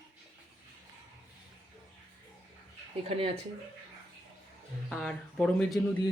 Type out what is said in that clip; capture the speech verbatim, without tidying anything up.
এখানে আছে। আর বড় মেয়ের জন্য দিয়ে।